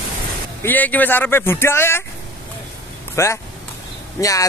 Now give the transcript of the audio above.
Piye iki wis arepe budal ya? Bah.